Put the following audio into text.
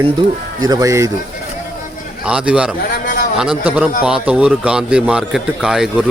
2/25 ఆదివారం అనంతపురం పాత ఊరు గాంధీ మార్కెట్ కాయగూరల.